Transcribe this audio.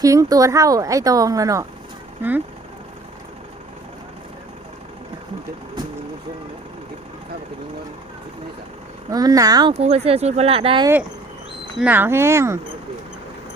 ทิ้งตัวเท่าไอ้ตองแล้วเนาะ หืม มันหนาวครูเคยเสื้อชุดพละได้ หนาวแห้ง